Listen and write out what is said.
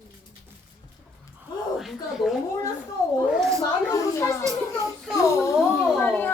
물가가 너무 올랐어. 10,000원으로 살 수 있는 게 없어.